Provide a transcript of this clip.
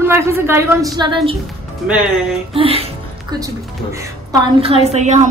Wifi से गाड़ी कौन चलाता है अंशु? मैं। कुछ भी पान खाए सही है। हम।